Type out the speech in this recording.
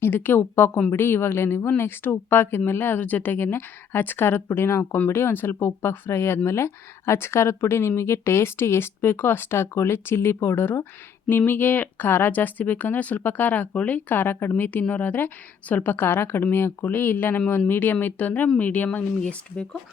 ಇದಕ್ಕೆ ಉಪ್ಪು ಹಾಕ್ಕೊಂಬಿಡಿ ಇವಾಗಲೇ ನೀವು. ನೆಕ್ಸ್ಟು ಉಪ್ಪು ಹಾಕಿದ್ಮೇಲೆ ಅದ್ರ ಜೊತೆಗೇ ಅಚ್ಚ ಖಾರದ ಪುಡಿನ ಹಾಕ್ಕೊಂಬಿಡಿ. ಒಂದು ಸ್ವಲ್ಪ ಉಪ್ಪಾಕಿ ಫ್ರೈ ಆದಮೇಲೆ ಅಚ್ಚ ಖಾರದ ಪುಡಿ ನಿಮಗೆ ಟೇಸ್ಟಿಗೆ ಎಷ್ಟು ಬೇಕೋ ಅಷ್ಟು ಹಾಕ್ಕೊಳ್ಳಿ. ಚಿಲ್ಲಿ ಪೌಡರು ನಿಮಗೆ ಖಾರ ಜಾಸ್ತಿ ಬೇಕಂದರೆ ಸ್ವಲ್ಪ ಖಾರ ಹಾಕ್ಕೊಳ್ಳಿ, ಖಾರ ಕಡಿಮೆ ತಿನ್ನೋರಾದರೆ ಸ್ವಲ್ಪ ಖಾರ ಕಡಿಮೆ ಹಾಕ್ಕೊಳ್ಳಿ. ಇಲ್ಲ ನಮಗೆ ಒಂದು ಮೀಡಿಯಮ್ ಇತ್ತು ಅಂದರೆ ಮೀಡಿಯಮಾಗಿ ನಿಮ್ಗೆ ಎಷ್ಟು ಬೇಕೋ.